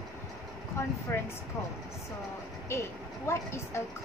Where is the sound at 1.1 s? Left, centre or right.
Left.